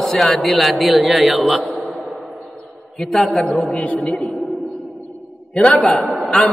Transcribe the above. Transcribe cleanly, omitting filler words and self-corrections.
Seadil-adilnya, ya Allah. Kita akan rugi sendiri. Kenapa?